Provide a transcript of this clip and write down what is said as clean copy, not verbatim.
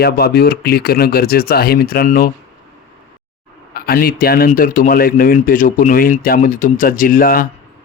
या बाबीवर क्लिक करणं गरजेचं आहे मित्रांनो. आणि त्यानंतर तुम्हाला एक नवीन पेज ओपन होईल. त्यामध्ये तुमचा जिल्हा.